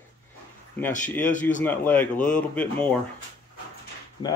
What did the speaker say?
Now she is using that leg a little bit more. Now.